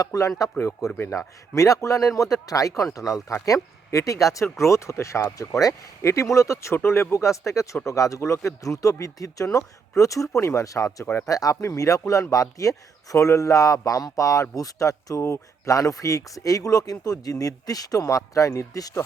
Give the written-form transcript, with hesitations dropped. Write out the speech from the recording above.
মিরাকুলানটা প্রয়োগ করবে না। মিরাকুলানের মধ্যে ট্রাইকন্টানল থাকে, এটি গাছের গ্রোথ হতে সাহায্য করে। এটি মূলত ছোট লেবু গাছ থেকে ছোট গাছগুলোকে দ্রুত বৃদ্ধির জন্য প্রচুর পরিমাণ সাহায্য করে। তাই আপনি মিরাকুলান বাদ দিয়ে ফ্লোরেলা, বাম্পার, বুস্টার 2, প্লানোফিক্স এইগুলো কিন্তু নির্দিষ্ট মাত্রায় নির্দিষ্ট